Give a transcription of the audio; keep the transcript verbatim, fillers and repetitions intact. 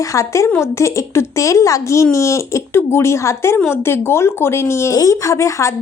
হাতের মধ্যে একটু তেল লাগিয়ে নিয়ে একটু গুঁড়ি হাতের মধ্যে গোল করে নিয়ে এইভাবে হাত।